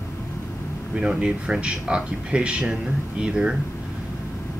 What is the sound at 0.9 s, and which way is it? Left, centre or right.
Speech, centre.